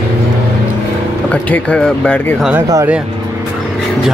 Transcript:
इकट्ठे बैठ के खाना खा रहे हैं।